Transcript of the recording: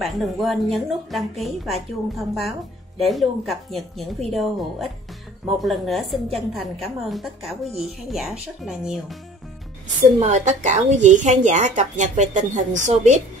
Bạn đừng quên nhấn nút đăng ký và chuông thông báo để luôn cập nhật những video hữu ích. Một lần nữa xin chân thành cảm ơn tất cả quý vị khán giả rất là nhiều. Xin mời tất cả quý vị khán giả cập nhật về tình hình showbiz.